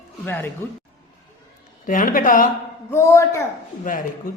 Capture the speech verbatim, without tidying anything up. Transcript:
Very good. Rehan बेटा। Goat. Very good.